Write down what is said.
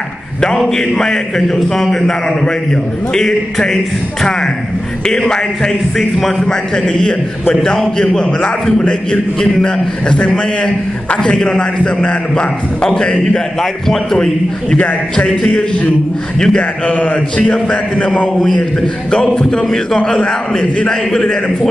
Don't get mad because your song is not on the radio. It takes time. It might take 6 months, it might take a year, but don't give up. A lot of people, they get in there and say, man, I can't get on 97.9 The Box. Okay, you got 90.3, you got KTSU, you got Chia Factor them on Wednesday. Go put your music on other outlets. It ain't really that important.